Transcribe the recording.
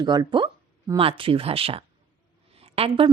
গল্প মাতৃভাষা। একবার।